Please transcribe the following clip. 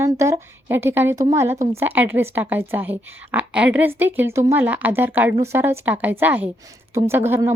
नंतर या ठिकाणी तुम्हाला तुमचा ॲड्रेस टाकायचा आहे. ॲड्रेस देखील तुम्हाला आधार कार्डनुसारच टाकायचा आहे. तुमचा घर.